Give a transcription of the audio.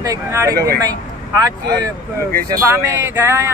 एक दिन में आज सुबह में गया।